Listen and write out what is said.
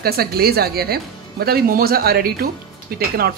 सा ग्लेज आ गया है, मतलब अभी momos are ready to be taken out.